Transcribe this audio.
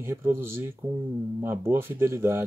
Reproduzir com uma boa fidelidade.